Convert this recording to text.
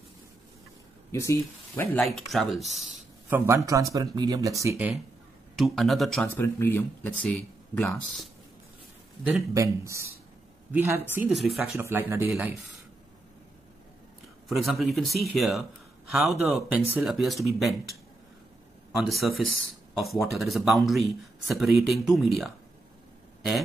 You see, when light travels from one transparent medium, let's say air, to another transparent medium, let's say glass, then it bends. We have seen this refraction of light in our daily life. For example, you can see here how the pencil appears to be bent on the surface of water. That is a boundary separating two media, air.